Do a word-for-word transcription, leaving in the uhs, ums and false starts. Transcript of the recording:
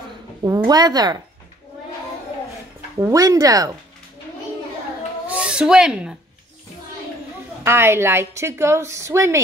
Weather. Window. Swim. I like to go swimming.